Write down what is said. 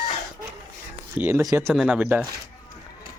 ఏందో చేస్తుంది నా బిడ్డ.